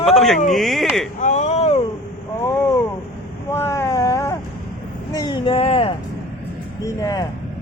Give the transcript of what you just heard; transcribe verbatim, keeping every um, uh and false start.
มันต้องอย่างนี้ โอ้ โอ้ แม่ นี่แน่ นี่แน่